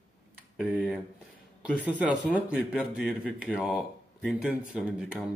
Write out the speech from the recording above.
E questa sera sono qui per dirvi che ho intenzione di cambiare.